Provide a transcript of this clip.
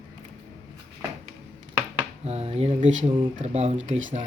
Yan ang guys yung trabaho guys na.